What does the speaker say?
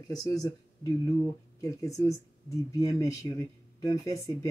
Quelque chose de lourd, quelque chose de bien, mes chéris. Donc, fais c'est bien.